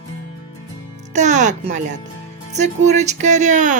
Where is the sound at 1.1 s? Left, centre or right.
Right.